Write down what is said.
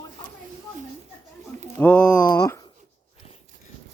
โอ้